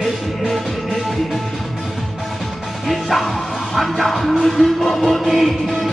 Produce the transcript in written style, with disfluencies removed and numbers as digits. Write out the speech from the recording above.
인사 한 장을 들고 보니.